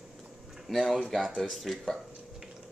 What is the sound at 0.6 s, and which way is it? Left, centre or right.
Speech, centre.